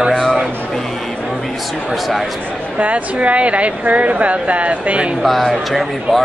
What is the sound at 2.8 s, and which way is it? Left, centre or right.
A woman's voice, right.